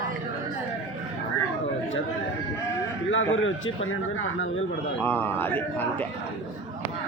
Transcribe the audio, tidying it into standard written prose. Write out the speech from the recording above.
పిల్లా గొర్రె వచ్చి 12,000, 14,000 పడుతుంది. అది అంతే.